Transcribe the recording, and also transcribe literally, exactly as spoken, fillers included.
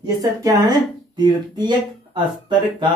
ये सब क्या है? तृतीयक स्तर का।